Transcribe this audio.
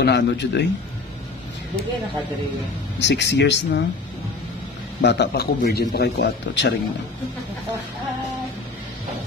Na ano jud eh. Dugay na ka diri. 6 years na. Bata pa ko, virgin pa kay ko ato. Charing na.